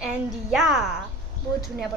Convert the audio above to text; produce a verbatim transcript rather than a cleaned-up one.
And ইয়া, বহুত ধুনীয়া।